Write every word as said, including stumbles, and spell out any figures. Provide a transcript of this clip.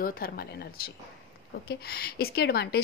Geothermal energy. Okay, इसके advantage.